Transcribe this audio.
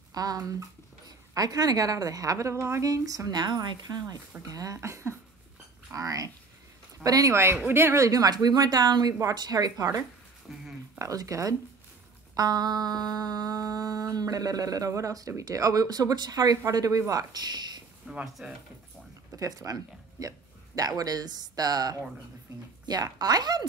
I kind of got out of the habit of vlogging, so now I kind of like forget. All right. But anyway, we didn't really do much. We went down, we watched Harry Potter. That was good. What else did we do? Oh, so which Harry Potter did we watch? We watched the fifth one. The fifth one. Yeah. Yep. That one is the Order of the Phoenix. Yeah. I hadn't